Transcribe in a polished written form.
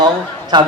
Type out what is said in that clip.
องชาว